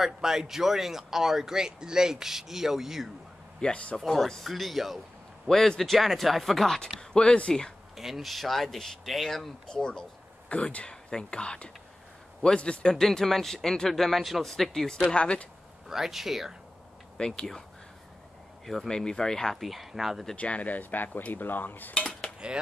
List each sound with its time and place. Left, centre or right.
0.0 s speech: centre
3.6 s speech: centre
4.0 s speech: centre
7.9 s speech: centre
12.9 s speech: centre
15.1 s speech: centre
15.9 s speech: centre
17.4 s speech: centre
18.9 s speech: centre
20.3 s speech: left
22.4 s speech: centre